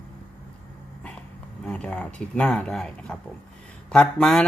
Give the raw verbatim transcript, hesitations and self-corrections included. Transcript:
น่าจะอาทิตย์หน้าได้นะครับผม ถัดมานะ